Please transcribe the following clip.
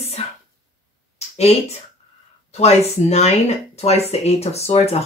8, twice 9, twice the Eight of Swords, a